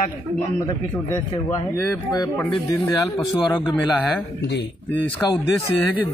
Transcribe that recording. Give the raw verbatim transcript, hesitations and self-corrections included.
मतलब किस उद्देश्य से हुआ है? ये पंडित दीनदयाल पशु आरोग्य मेला है जी। इसका उद्देश्य ये है कि।